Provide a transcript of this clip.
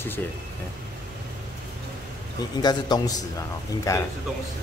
谢谢。应该是东石啊，应该。对，是东石。